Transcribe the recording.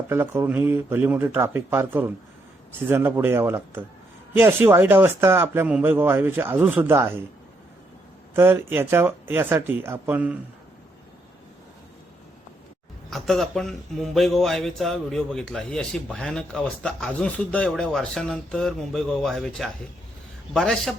आपल्याला करून ही भली मोठी ट्रॅफिक पार करून सीझनला पुढे यावं लागतं. ही अशी वाईट अवस्था आपल्या मुंबई गोवा हायवेची अजूनसुद्धा आहे. तर यासाठी आपण आताच आपण मुंबई गोवा हायवेचा व्हिडिओ बघितला. ही अशी भयानक अवस्था अजूनसुद्धा एवढ्या वर्षानंतर मुंबई गोवा हायवेची आहे. बऱ्याचशा.